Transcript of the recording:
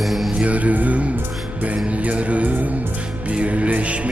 Ben yarım, ben yarım, birleşme.